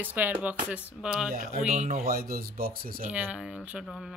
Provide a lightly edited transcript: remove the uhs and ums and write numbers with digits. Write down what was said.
Square boxes, but yeah, I don't know why those boxes are there. I also don't know.